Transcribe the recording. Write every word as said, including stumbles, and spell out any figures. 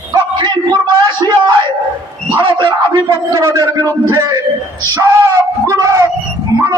দক্ষিণ পূর্ব এশিয়ায় ভারতের আধিপত্যবাদের বিরুদ্ধে সবগুলো।